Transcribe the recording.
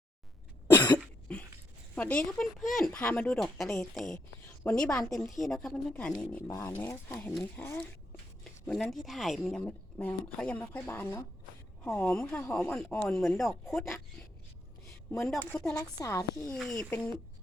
สวัสดีค่ะเพื่อนๆ พามาดูดอกตะเลเต วันนี้บานเต็มที่แล้วค่ะเพื่อนๆค่ะนี่บานแล้วค่ะเห็นไหมคะ วันนั้นที่ถ่ายมันยังไม่เขายังไม่ค่อยบานเนาะ หอมค่ะหอมอ่อนๆเหมือนดอกพุธอะ เหมือนดอกพุทธรักษาที่เป็น